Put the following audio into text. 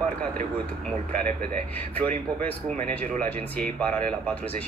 Parcă a trecut mult prea repede. Florin Popescu, managerul agenției Paralela 40.